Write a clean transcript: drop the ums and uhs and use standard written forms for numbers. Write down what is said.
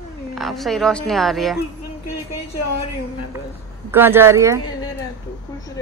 अब सही रोशनी आ रही है। कुछ दिन के लिए कहीं जा रही हूँ मैं बस। कहाँ जा रही है? अकेले रह तू, खुश।